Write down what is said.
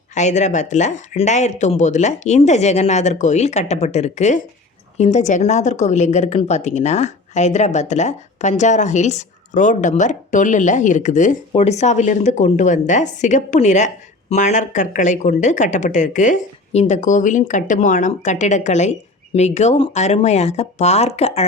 ஹைதராபாத்தில் 2009 இந்த ஜெகநாதர் கோயில் கட்டப்பட்டிருக்கு. இந்த ஜெகநாதர் கோவில் எங்கே இருக்குன்னு பார்த்தீங்கன்னா ஹைதராபாத்தில் பஞ்சாரா hills road number 12 இருக்குது. ஒடிசாவிலிருந்து கொண்டு வந்த சிகப்பு நிற மணற்கற்களை கொண்டு கட்டப்பட்டிருக்கு. இந்த கோவிலின் கட்டுமானம், கட்டிடக்கலை மிகவும் அருமையாக பார்க்க.